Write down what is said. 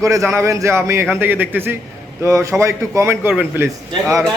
করে জানাবেন যে আমি এখান থেকে দেখতেছি। তো সবাই একটু কমেন্ট করবেন প্লিজ। আর।